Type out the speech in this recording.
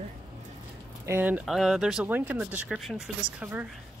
And there's a link in the description for this cover.